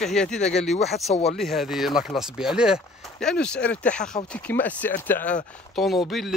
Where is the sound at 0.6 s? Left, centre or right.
Left.